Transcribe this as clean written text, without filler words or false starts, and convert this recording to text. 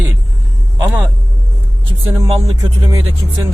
Değil. Ama kimsenin malını kötülemeye de kimsenin